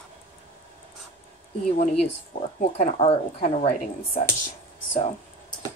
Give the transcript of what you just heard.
you want to use for, what kind of art, what kind of writing and such. So.